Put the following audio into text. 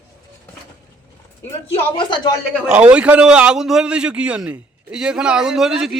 এগুলো কি অবস্থা, জল লেগে হয়ে। আর ওইখানে ওই আগুন ধরে দিয়েছো কি জন্যে? এই যে এখানে আগুন ধরে দিয়েছো কি?